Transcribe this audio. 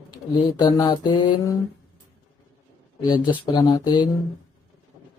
Liitan natin. I-adjust pala natin.